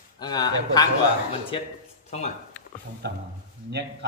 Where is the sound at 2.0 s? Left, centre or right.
Centre.